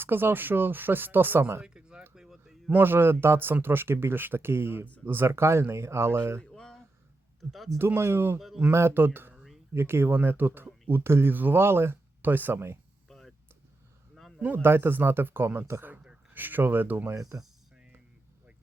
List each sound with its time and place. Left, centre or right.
0.0 s speech: right
1.6 s a sound: centre
2.7 s speech: right
6.5 s a sound: centre
7.5 s speech: centre
7.8 s speech: right
8.4 s speech: centre
8.7 s speech: right
9.3 s a sound: centre
9.7 s speech: right
13.1 s vehicle: centre
14.6 s speech: right
17.2 s speech: right